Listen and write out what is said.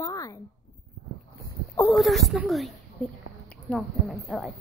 On. Oh, they're snuggling. Wait, no, never mind. I lied.